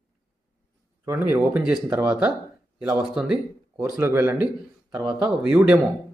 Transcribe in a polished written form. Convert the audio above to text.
చూడండి, మీరు ఓపెన్ చేసిన తర్వాత ఇలా వస్తుంది. కోర్సులోకి వెళ్ళండి. తర్వాత వ్యూ డెమో.